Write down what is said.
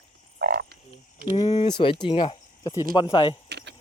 อือสวยจริงอ่ะกระถินบอนไซ